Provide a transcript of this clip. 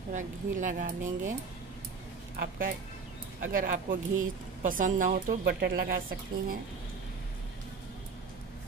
थोड़ा घी लगा लेंगे। आपका अगर आपको घी पसंद ना हो तो बटर लगा सकती हैं।